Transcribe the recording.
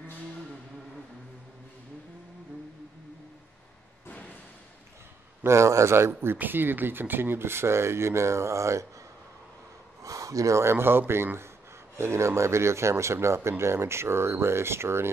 Now, as I repeatedly continue to say, I am hoping that, my video cameras have not been damaged or erased or any